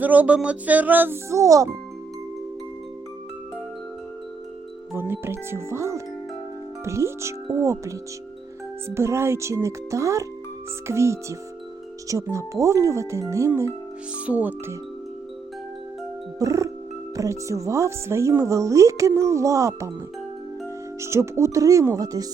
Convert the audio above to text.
Зробимо це разом. Вони працювали пліч опліч, збираючи нектар з квітів, щоб наповнювати ними соти. Бр працював своїми великими лапами, щоб утримувати.